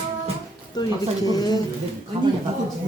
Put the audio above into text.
또 이렇게.